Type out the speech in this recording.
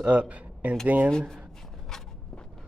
Up, and then